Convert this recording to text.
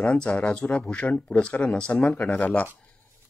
जणांचा राजुरा भूषण पुरस्कारानं सन्मान करण्यात आला.